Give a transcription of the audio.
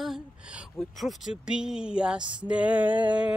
will prove to be a snare.